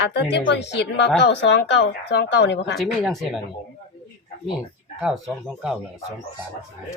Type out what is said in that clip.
แต่ที่บ่ขีดบ่ 929 29 นี่บ่ค่ะ มันสิมีจังซี่ล่ะนี่ มี 92 29 แล้ว 23